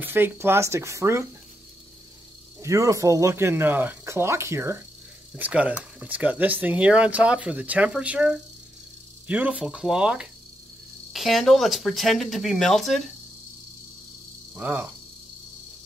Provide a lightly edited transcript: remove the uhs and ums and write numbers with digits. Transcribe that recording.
Fake plastic fruit. Beautiful looking clock here. It's got this thing here on top for the temperature. Beautiful clock. Candle that's pretended to be melted. Wow.